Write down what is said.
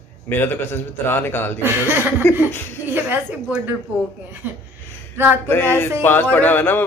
मेरा तो कसम से तरा निकाल दिया। ये वैसे बहुत डरपोक हैं। रात को मैं ऐसे ही पास पड़ा हुआ है ना।